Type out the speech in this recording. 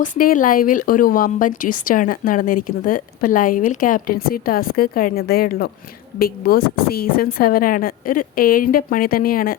Boss day ലൈവിൽ ഒരു വമ്പൻ ട്വിസ്റ്റാണ് നടന്നിരിക്കുന്നത്. ഇപ്പോൾ ലൈവിൽ ക്യാപ്റ്റൻസി ടാസ്ക് കഴിഞ്ഞതേ ഉള്ളൂ. Big boss season 7 ആണ്. ഒരു 7-ന്റെ പണി തന്നെയാണ്.